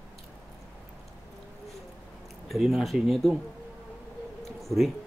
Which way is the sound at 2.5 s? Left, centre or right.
Centre.